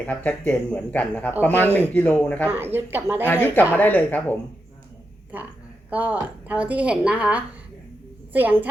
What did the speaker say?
ครับชัดเจนเหมือนกันนะครับ โอเค ประมาณ 1กิโลนะครับ ยุดกลับมาได้เลย ยุดกลับมาได้เลยครับผม ค่ะ ก็เท่าที่เห็นนะคะ เสียง